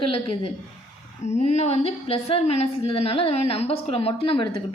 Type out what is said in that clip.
இது முன்ன வந்து plus R minus இருந்ததுனால அது மாதிரி நம்பர்ஸ் கூட மட்டும் நம்ம எடுத்துக்கிட்டோம்.